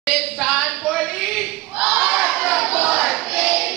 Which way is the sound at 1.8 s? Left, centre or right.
Right.